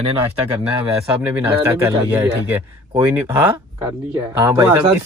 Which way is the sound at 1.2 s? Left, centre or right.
Centre.